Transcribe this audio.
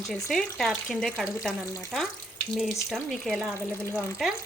చేసి ట్యాప్ కిందే కడుగుతాను అనమాట. మీ ఇష్టం, మీకు ఎలా అవైలబుల్గా ఉంటే.